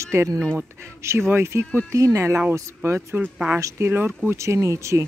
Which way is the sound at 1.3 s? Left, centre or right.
Right.